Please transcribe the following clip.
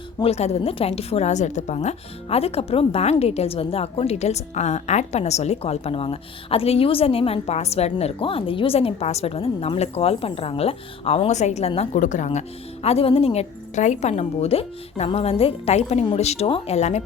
உங்களுக்கு அது வந்து 24 ஹவர்ஸ் எடுத்துப்பாங்க. அதுக்கப்புறம் பேங்க் டீட்டெயில்ஸ் வந்து account details add பண்ண சொல்லி கால் பண்ணுவாங்க. அதில் user name and பாஸ்வேர்டுன்னு இருக்கும். அந்த user name password வந்து நம்மளுக்கு கால் பண்ணுறாங்கல்ல, அவங்க சைட்லேருந்து தான் கொடுக்குறாங்க. அது வந்து நீங்கள் ட்ரை பண்ணும்போது நம்ம வந்து டைப் பண்ணி முடிச்சிட்டோம், எல்லாமே.